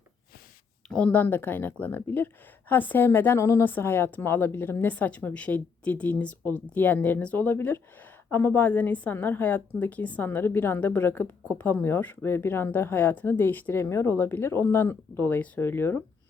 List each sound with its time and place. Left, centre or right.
0.9 s a woman's voice: centre